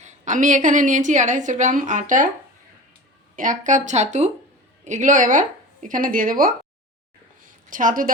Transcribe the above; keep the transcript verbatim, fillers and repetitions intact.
আমি এখানে নিয়েছি আড়াইশো গ্রাম আটা, এক কাপ ছাতু। এগুলো এবার এখানে দিয়ে দেবো। ছাতু।